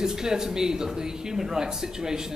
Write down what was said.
It's clear to me that the human rights situation.